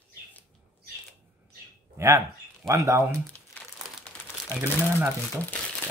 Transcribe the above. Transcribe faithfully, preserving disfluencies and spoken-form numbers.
Yan. One down. Tanggalin na nga natin to.